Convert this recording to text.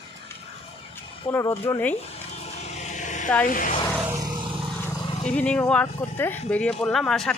কোনো রৌদ্র নেই, তাই ইভিনিং ওয়ার্ক করতে বেরিয়ে পড়লাম। আর সাথে